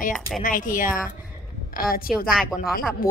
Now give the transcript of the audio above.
Đây ạ, cái này thì chiều dài của nó là.